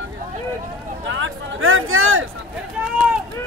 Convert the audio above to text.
बैठ जाए।